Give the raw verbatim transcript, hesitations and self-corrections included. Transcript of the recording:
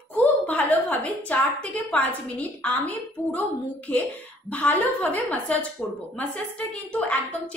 খুব ভালোভাবে চার থেকে পাঁচ মিনিট আমি পুরো মুখে ভালোভাবে ম্যাসাজ করব। ম্যাসাজটা কিন্তু একদম।